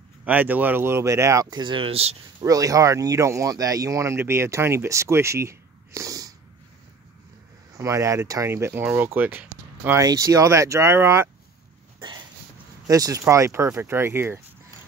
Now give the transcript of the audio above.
I had to let a little bit out because it was really hard, and you don't want that. You want them to be a tiny bit squishy. I might add a tiny bit more real quick. All right, you see all that dry rot? This is probably perfect right here.